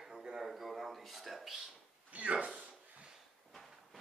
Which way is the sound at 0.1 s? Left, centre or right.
Centre.